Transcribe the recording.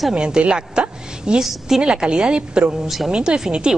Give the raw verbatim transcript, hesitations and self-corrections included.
Mediante el acta y es, tiene la calidad de pronunciamiento definitivo.